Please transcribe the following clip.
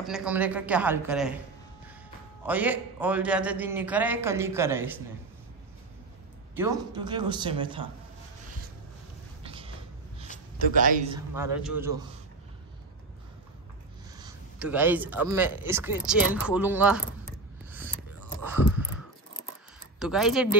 अपने कमरे का क्या हाल करे है। और ये और ज़्यादा दिन नहीं करा है, कल ही करा है इसने। क्यों? क्योंकि गुस्से में था। तो गाइज हमारा जो तो गाइज अब मैं इसकी चेन खोलूँगा। तो गाइज ये।